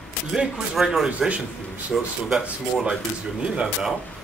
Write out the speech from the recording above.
Link with regularization theory, so that's more like with Yonina now.